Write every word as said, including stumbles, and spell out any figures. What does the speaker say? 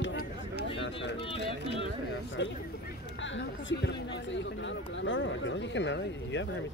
No, no, yo no dije nada. You haven't heard me.